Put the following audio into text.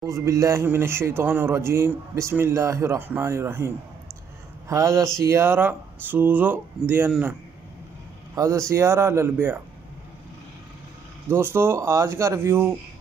औज़ुबिल्लाहि मिनश्शैतानिर्रजीम, बिस्मिल्लाहिर्रहमानिर्रहीम। हाज़ा Sierra सूज़ो दियन्ना, हाज़ा Sierra ललबिया। दोस्तों, आज का रिव्यू।